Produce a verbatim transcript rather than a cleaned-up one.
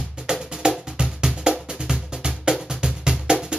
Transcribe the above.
(no speech)